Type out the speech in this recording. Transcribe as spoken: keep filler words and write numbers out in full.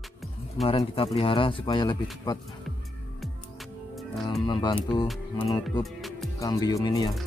Kemarin kita pelihara supaya lebih cepat eh, membantu menutup kambium ini ya.